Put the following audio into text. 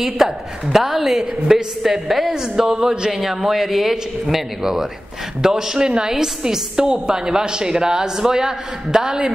Pitat, da li biste bez dovođenja moje riječi, meni govori, došli na isti stupanj vašeg razvoja, da li